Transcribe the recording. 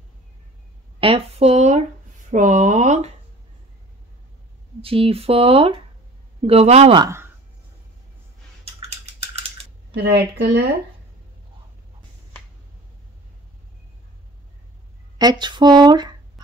F for frog. G for guava. Red color. H for